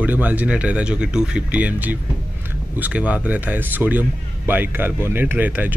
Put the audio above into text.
Sodium अल्जिनेट रहता है जो कि 250 mg। उसके बाद रहता है सोडियम बाइकार्बोनेट रहता है।